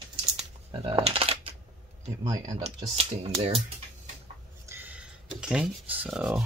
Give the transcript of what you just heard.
But it might end up just staying there. Okay, so.